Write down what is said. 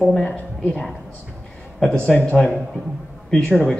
Format, it happens. At the same time, be sure to